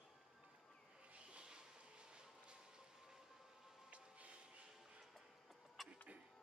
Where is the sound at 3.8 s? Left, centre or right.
Right.